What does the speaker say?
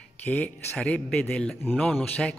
Che sarebbe del IX secolo.